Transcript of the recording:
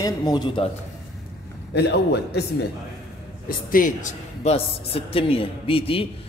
موجودات. الأول اسمه Stage Bus 600 BD.